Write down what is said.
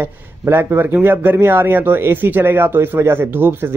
Black pepper, क्योंकि अब गर्मी आ रही है तो एसी चलेगा, तो इस वजह से धूप से।